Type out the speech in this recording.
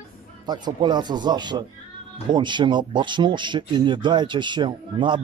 Tak co Polacy zawsze bądźcie na baczności i nie dajcie się nabrać.